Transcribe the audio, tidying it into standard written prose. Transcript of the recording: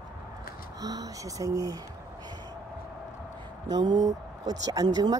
아, 세상에 너무 꽃이 앙증맞.